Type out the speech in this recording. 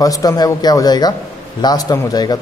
First term है वो क्या हो जाएगा, लास्ट टर्म हो जाएगा।